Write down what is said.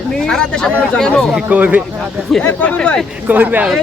সারা দেশের মানুষ জানবে। কবির ভাই। কবির ভাই।